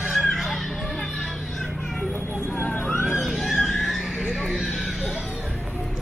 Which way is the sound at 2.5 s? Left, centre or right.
Left.